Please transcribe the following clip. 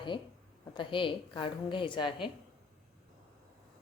आता हे काढून घ्यायचं आहे.